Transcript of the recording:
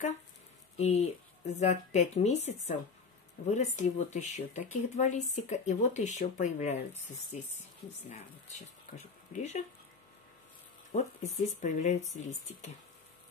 И за 5 месяцев выросли вот еще таких два листика. И вот еще появляются здесь. Не знаю, вот сейчас покажу поближе. Вот здесь появляются листики.